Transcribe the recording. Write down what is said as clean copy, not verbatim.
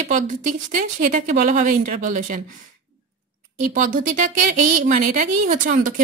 পদ্ধতিতে সেটাকে বলা হবে ইন্টারপোলেশন। এই পদ্ধতিটাকে এই মানে এটাকেই হচ্ছে অন্তঃক্ষেপণ।